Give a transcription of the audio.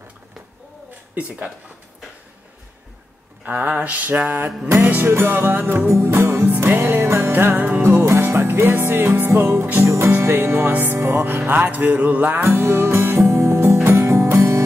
Į sveikatą. Aš atnešiu dovanų jums mėlyną dangų, aš pakviesiu jums paukščių, uždainuos po atviru langu.